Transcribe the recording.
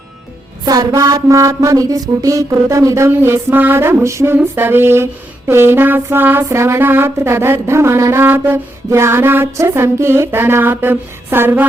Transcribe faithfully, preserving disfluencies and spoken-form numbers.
సర్వాత్మాత్మమితి స్ఫుటీకృతమిదం యస్మాదముష్మిన్ స్తవే తేనాస్వా శ్రవణాత్ తదర్థమననాత్ ధ్యానాచ్చ సంకీర్తనాత్ సర్వ.